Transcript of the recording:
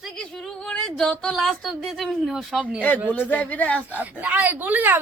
থেকে শুরু করে যত লাস্ট অব্দি তুমি সব নিয়ে আসবে। গলে যাবি না আস্তে আস্তে। না, গলে যাবে।